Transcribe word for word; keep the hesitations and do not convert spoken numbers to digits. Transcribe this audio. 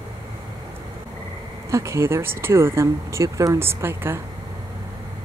Okay, there's the two of them, Jupiter and Spica.